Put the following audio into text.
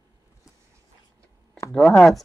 Congrats,